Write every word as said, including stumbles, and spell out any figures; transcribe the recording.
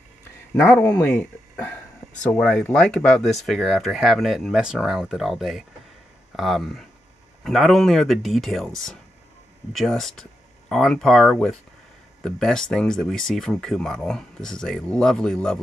Not only, so what I like about this figure after having it and messing around with it all day, um, not only are the details just on par with the best things that we see from Coomodel. This is a lovely, lovely